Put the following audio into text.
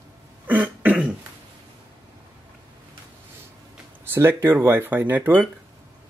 Select your Wi-Fi network.